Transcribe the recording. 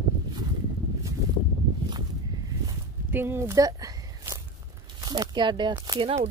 ඉතින් උඩ බැක්යාඩ් එකක් තියෙනවා.